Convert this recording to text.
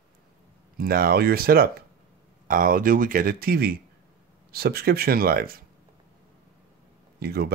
Now you're set up. How do we get a TV subscription live? You go